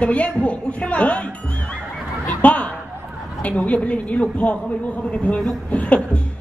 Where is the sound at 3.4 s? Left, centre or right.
Left.